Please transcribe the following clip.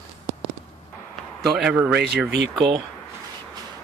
Don't ever raise your vehicle.